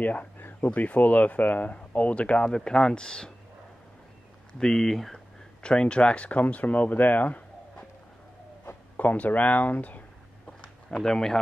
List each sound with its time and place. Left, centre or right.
0.0 s a sound: left
0.7 s speech: left; by 3.3 s centre
4.6 s speech: centre
5.6 s speech: centre
8.9 s speech: left
10.9 s speech: centre